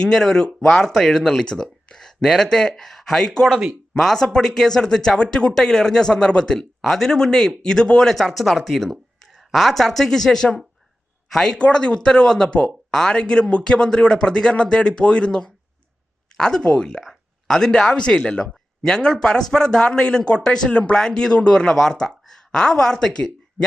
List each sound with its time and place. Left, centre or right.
0.0 s speech: centre
8.1 s speech: centre
11.5 s speech: centre